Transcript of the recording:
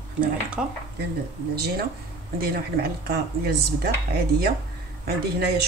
معلقه ديال العجينة، عندي هنا واحد المعلقة ديال الزبدة عادية، عندي هنايا.